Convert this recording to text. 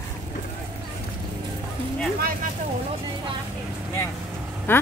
ฮะ